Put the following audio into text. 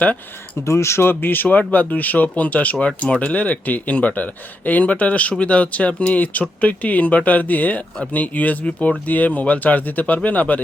220 watt বা 250 watt মডেলের একটি ইনভার্টার। এই ইনভার্টারের সুবিধা হচ্ছে আপনি এই ছোট্ট একটি ইনভার্টার দিয়ে আপনি ইউএসবি পোর্ট দিয়ে মোবাইল চার্জ দিতে পারবেন, আবার।